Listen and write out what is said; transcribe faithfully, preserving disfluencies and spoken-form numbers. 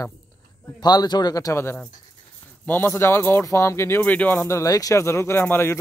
फल छोड़े इकट्ठे वधे रहन। मोहम्मद सजावल गोट फार्म की न्यू वीडियो अल्हम्दुलिल्लाह लाइक शेयर जरूर करें हमारा यूट्यूब।